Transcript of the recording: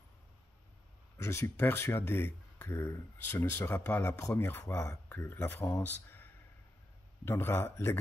Je suis persuadé que ce ne sera pas la première fois que la France donnera l'exemple.